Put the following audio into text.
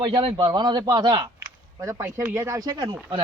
પૈસા લઈને ભરવાના છે પાછા. બધા પૈસા વ્યાજ આવશે કે નું? અને.